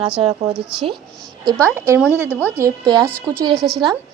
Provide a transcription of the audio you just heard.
নাড়াচাড়া করে দিচ্ছি। এবার এর মধ্যে দিয়ে দেবো যে পেঁয়াজ কুচি রেখেছিলাম।